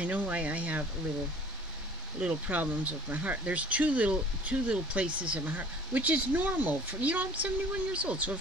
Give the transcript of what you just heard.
I know why I have little problems with my heart. There's two little places in my heart, which is normal for, you know, I'm 71 years old, so.